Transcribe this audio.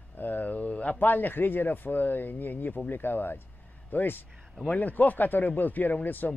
Опальных лидеров не публиковать. То есть Маленков, который был первым лицом